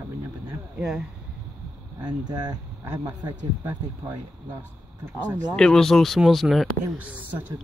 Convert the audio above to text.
Can't remember now. Yeah. And I had my 30th birthday party last couple of Saturdays. It was awesome, wasn't it? It was such a